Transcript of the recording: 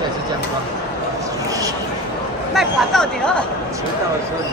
也是这样装。莫跋倒就好。迟到的时候。